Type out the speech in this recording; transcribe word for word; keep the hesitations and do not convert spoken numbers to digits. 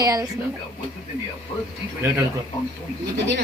వేయాల్సింది. Plate అనుకో.